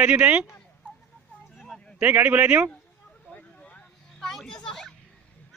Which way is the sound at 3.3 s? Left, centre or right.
Centre.